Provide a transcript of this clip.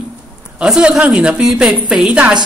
而这个抗体呢，必须被肥大细